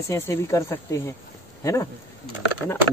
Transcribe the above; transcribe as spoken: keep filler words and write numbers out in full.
ऐसे ऐसे भी कर सकते हैं, है ना, है ना।